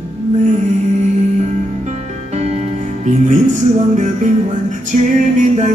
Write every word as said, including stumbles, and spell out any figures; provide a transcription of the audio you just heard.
美，濒临死亡的病患，却面带。